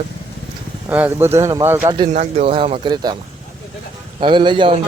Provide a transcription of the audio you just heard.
હા, બધો છે ને માલ કાઢીને નાખી દેવો હે આમાં ક્રેટામાં. હવે લઈ જવાનું.